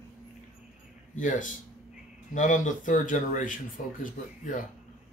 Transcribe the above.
Yes. Not on the third generation Focus, but yeah.